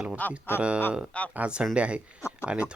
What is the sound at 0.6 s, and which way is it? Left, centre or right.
Speech, right.